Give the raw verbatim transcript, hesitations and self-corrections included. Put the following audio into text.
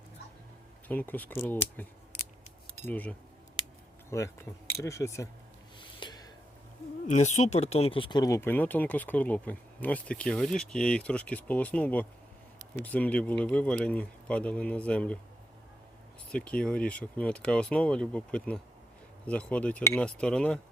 Тонкоскорлупий. Дуже легко кришиться. Не супер тонкоскорлупий, але тонкоскорлупий. Ось такі горішки, я їх трошки сполоснув, бо в землі були вивалені, падали на землю. Ось такий горішок. У нього така основа любопитна. Заходить одна сторона.